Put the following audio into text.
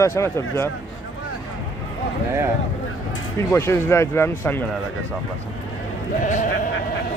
Sənə bizə. Nəyə? Birbaşa izləyicilərimiz səninlə əlaqə saxlasın.